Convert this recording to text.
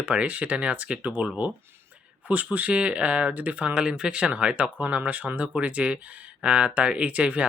পারে সেটা নিয়ে আজকে একটু বলবো। ফুসফুসে যদি ফাঙ্গাল ইনফেকশন হয় তখন আমরা সন্দেহ করি যে তার HIV।